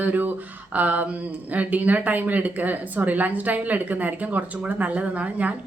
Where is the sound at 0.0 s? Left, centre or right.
Right.